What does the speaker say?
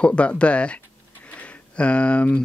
Put that there.